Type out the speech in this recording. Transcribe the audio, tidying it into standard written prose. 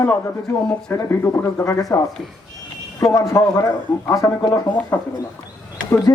লজ্জা দিয়েছি, অমুক ছেলে ভিডিও ফুটেজ দেখা গেছে আছে, প্রমাণ সহকারে আসামি করলেও সমস্যা ছিল না। তো যে